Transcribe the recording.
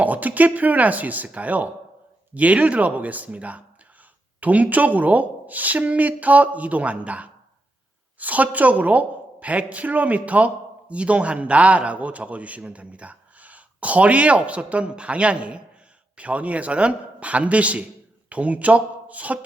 어떻게 표현할 수 있을까요? 예를 들어 보겠습니다. 동쪽으로 10m 이동한다. 서쪽으로 100km 이동한다 라고 적어주시면 됩니다. 거리에 없었던 방향이 변위에서는 반드시 동쪽, 서쪽.